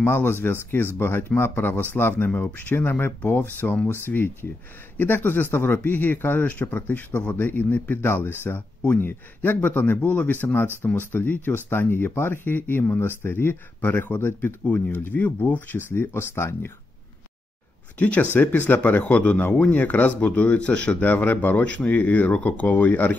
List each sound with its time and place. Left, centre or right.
0.0 s speech: left
14.6 s speech: left
15.9 s speech: left
17.9 s speech: left
18.2 s speech: left
21.0 s speech: left